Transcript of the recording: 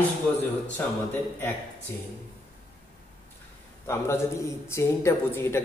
গজে হচ্ছে আমাদের এক চেইন। তো আমরা যদি এই চেইনটা বুঝি, এটা।